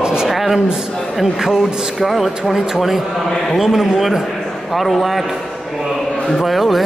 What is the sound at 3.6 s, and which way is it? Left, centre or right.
A man's voice, centre.